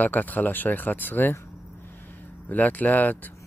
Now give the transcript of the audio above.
רק ההתחלה, שעה 11, ולאט לאט.